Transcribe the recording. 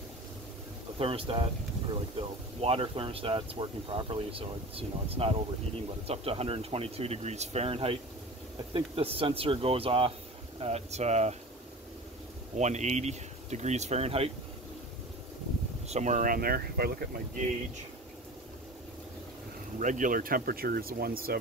The thermostat, or like the water thermostat's working properly, so it's, you know, it's not overheating, but it's up to 122 degrees Fahrenheit. I think the sensor goes off at 180 degrees Fahrenheit, somewhere around there. If I look at my gauge, regular temperature is 170.